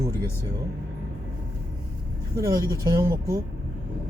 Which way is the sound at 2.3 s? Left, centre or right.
Centre.